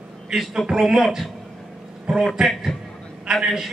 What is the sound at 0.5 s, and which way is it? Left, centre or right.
Speech, centre.